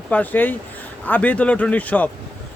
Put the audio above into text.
পাশেই Abid electronic shop.